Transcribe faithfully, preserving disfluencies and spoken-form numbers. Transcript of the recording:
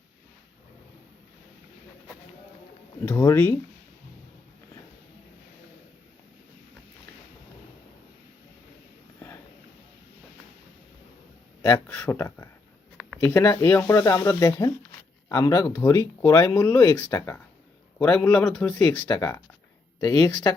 ধরি একশো টাকা। এখানে এই অঙ্কটাতে আমরা দেখেন, আমরা ধরি ক্রয় মূল্য এক্স টাকা, ক্রয় মূল্য আমরা ধরছি এক্স টাকা। তো এক্স টাকা।